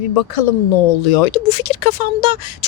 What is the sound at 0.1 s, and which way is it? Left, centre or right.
Speech, left.